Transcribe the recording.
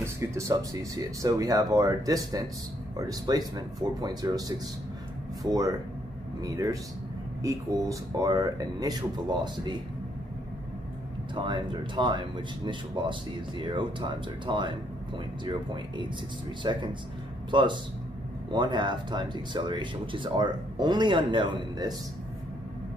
Scoot this up so you see it. So we have our distance, or displacement, 4.064 meters, equals our initial velocity times our time, which initial velocity is 0, times our time, 0.863 seconds, plus 1/2 times the acceleration, which is our only unknown in this.